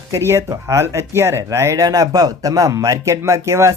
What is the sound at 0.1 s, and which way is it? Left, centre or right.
Speech, right.